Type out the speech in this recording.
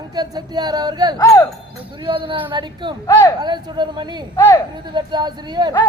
சங்கர் செட்டியார் அவர்கள் துரியோதனா நடிக்கும் கலை சுடர்மணி விருது பெற்ற ஆசிரியர்.